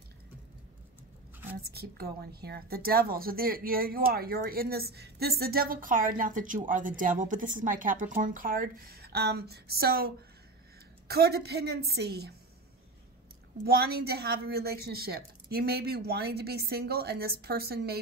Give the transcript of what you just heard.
Let's keep going here. The Devil. So there you are. You're in this the Devil card. Not that you are the devil, but this is my Capricorn card. So codependency, wanting to have a relationship. You may be wanting to be single, and this person may